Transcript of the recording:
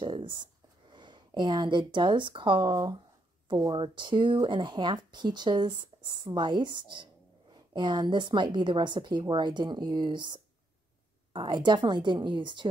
And it does call for 2.5 peaches sliced. And this might be the recipe where I didn't use, I definitely didn't use 2.